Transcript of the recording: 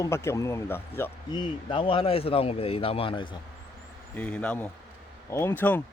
밖에 없는 겁니다. 이 나무 하나에서 나온 겁니다. 이 나무 하나에서. 이 나무 엄청.